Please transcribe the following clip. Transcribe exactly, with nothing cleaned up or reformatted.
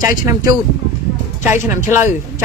ចៅឆ្នាំជូតចៅឆ្នាំឆ្លូវ។